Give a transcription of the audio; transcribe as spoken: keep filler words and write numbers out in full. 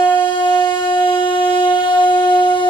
(no speech)